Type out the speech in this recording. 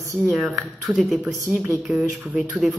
Si tout était possible et que je pouvais tout défoncer.